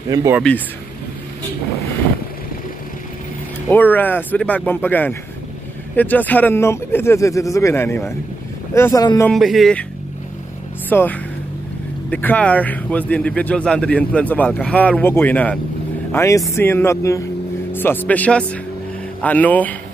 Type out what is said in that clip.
In Berbice. Alright, with the back bumper again. It just had a number. It is going on, man. It just had a number here. So the car was the individuals under the influence of alcohol. What going on? I ain't seeing nothing suspicious. I know.